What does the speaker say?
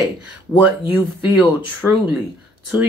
What you feel truly to